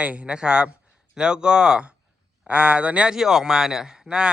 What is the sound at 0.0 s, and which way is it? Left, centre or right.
Speech, right.